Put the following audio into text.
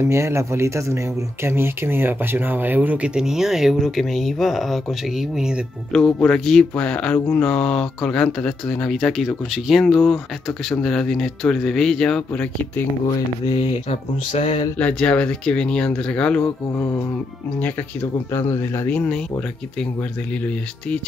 También las bolitas de 1 euro, que a mí es que me apasionaba. Euro que tenía, euro que me iba a conseguir Winnie the Pooh. Luego por aquí, pues algunos colgantes de estos de Navidad que he ido consiguiendo. Estos que son de la Disney Store de Bella. Por aquí tengo el de Rapunzel. Las llaves que venían de regalo con muñecas que he ido comprando de la Disney. Por aquí tengo el de Lilo y Stitch.